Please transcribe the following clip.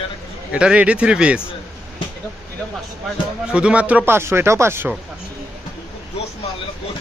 এটা ready three piece, শুধুমাত্র 500। এটাও 500।